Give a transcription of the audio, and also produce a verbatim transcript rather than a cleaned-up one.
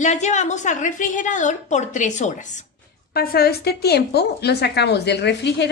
Las llevamos al refrigerador por tres horas. Pasado este tiempo, lo sacamos del refrigerador.